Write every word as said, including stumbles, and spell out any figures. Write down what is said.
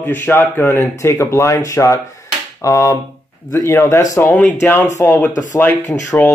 Your shotgun and take a blind shot. Um, the, you know, that's the only downfall with the FliteControl.